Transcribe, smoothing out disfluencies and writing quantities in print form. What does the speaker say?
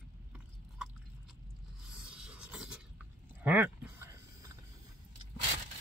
All right.